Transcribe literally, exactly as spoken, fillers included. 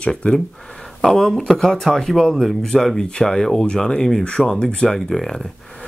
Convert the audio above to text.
Derim. Ama mutlaka takip alın derim. Güzel bir hikaye olacağına eminim. Şu anda güzel gidiyor yani.